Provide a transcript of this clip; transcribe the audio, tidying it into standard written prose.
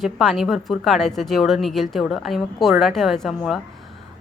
जे पाणी भरपूर काढायचं, जेवढं निघेल तेवढं, आणि मग कोरडा ठेवायचा मुळा.